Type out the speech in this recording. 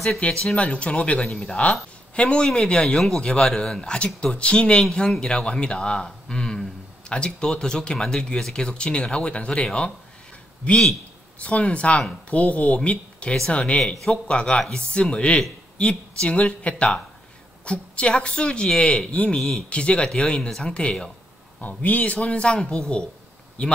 세트에 76,500원입니다. 헤모힘에 대한 연구 개발은 아직도 진행형이라고 합니다. 아직도 더 좋게 만들기 위해서 계속 진행을 하고 있다는 소리예요. 위 손상 보호 및 개선에 효과가 있음을 입증을 했다. 국제학술지에 이미 기재가 되어 있는 상태예요. 위 손상 보호. 이